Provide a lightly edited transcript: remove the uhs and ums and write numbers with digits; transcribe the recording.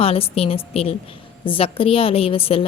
பாலஸ்தீனத்தில் ஜக்கரியா அலைஹி.